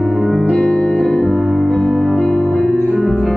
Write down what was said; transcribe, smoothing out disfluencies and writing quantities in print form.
(no speech)